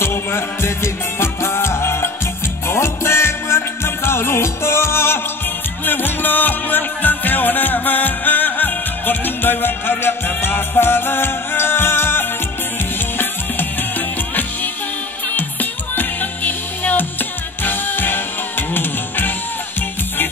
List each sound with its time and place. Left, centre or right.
0.0 s music: left
5.9 s music: left
13.2 s music: left